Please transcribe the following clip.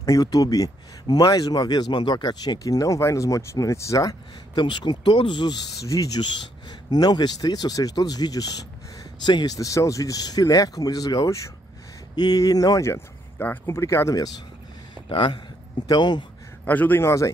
O YouTube mais uma vez mandou a cartinha que não vai nos monetizar. Estamos com todos os vídeos não restritos, ou seja, todos os vídeos sem restrição, os vídeos filé, como diz o gaúcho, e não adianta, tá? Complicado mesmo, tá? Então, ajudem nós aí.